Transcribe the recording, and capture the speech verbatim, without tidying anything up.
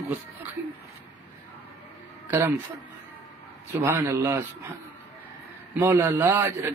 गुस्ताखी माफ करम फरमाए। सुभान अल्लाह, सुभान अल्लाह। मौला लाज।